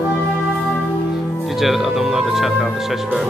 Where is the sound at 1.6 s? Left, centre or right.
Centre.